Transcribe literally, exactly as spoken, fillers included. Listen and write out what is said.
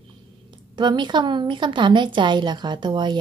แต่ว่ามีคำมีคำถามในใจล่ะค่ะ แต่ว่า